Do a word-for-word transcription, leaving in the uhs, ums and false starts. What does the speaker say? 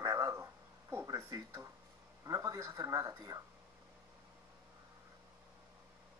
Me ha dado. Pobrecito. No podías hacer nada, tío.